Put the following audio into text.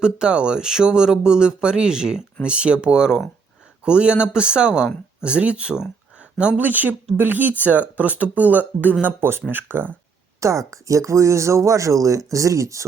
Питала, що ви робили в Парижі, месьє Пуаро. Коли я написав вам з Ріцу, на обличчі бельгійця проступила дивна посмішка. Так, як ви і зауважили, з Ріцу.